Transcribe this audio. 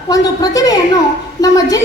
ಒಂದು ಪ್ರತಿಭೆಯನ್ನು ನಮ್ಮ ಜಿಲ್ಲೆ.